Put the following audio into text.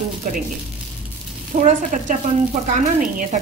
दूर करेंगे। थोड़ा सा कच्चापन पकाना नहीं है।